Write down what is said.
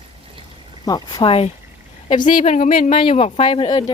หมากไฟ FC เพิ่นคอมเมนต์มาอยู่หมากไฟเพิ่นเอิ้น